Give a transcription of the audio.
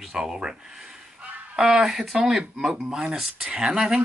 Just all over it. It's only about minus 10, I think.